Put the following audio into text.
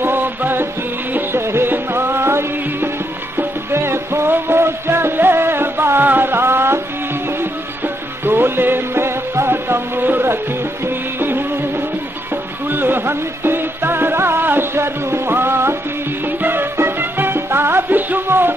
बजी शहनाई, देखो वो चले बाराती, डोले में कदम रखती हूँ दुल्हन की तरह शर्माती। ताबिश वो।